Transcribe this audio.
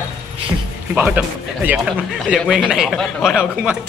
Bỏ tùm, nó giật nguyên cái này, bỏ đâu cũng mất.